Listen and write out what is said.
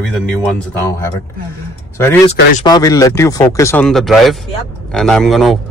Maybe the new ones now have it. Maybe. So anyways, Karishma, we'll let you focus on the drive. Yep. And I'm going to